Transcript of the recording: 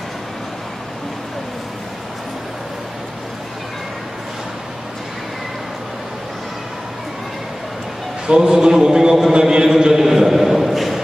선수들 워밍업 끝나기 1분 전입니다.